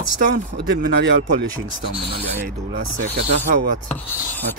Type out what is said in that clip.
Stone u din minn għalija l-polishing stone minn għalija jgħidula s-seka tagħha. Ma.